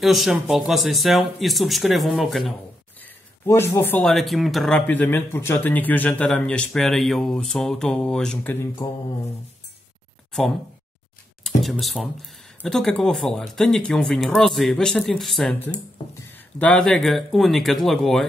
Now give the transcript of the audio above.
Eu chamo Paulo Conceição e subscrevam o meu canal. Hoje vou falar aqui muito rapidamente porque já tenho aqui o jantar à minha espera e eu estou hoje um bocadinho com fome. Chama-se fome. Então o que é que eu vou falar? Tenho aqui um vinho rosé bastante interessante da Adega Única de Lagoa.